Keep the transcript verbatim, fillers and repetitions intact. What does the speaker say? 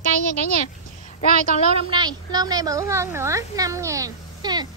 Cây nha cả nhà. Rồi còn lô trong đây, lô đây bự hơn nữa, năm ngàn ha.